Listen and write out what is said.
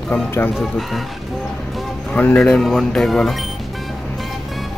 कम chances होते हैं, 101 type वाला।